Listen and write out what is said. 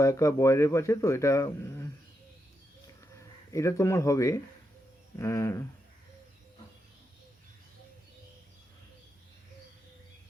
একা বয়রেফ আছে তো, এটা তোমার হবে।